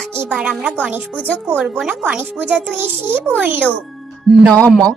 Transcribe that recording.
এবার আমরা গণেশ পুজো করব না? গণেশ পূজা তো এসেই পড়লো। না মা।